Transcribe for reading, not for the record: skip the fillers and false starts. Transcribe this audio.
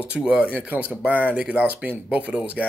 Two incomes combined, they could outspend both of those guys.